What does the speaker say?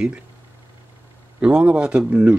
You're wrong about the